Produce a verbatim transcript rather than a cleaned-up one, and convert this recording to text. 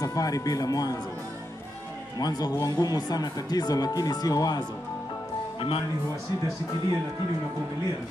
Safari bila mwanzo. Mwanzo huwa ngumu sana, tatizo lakini sio wazo. Imani huwa shida, shikilia lakini unavumilia.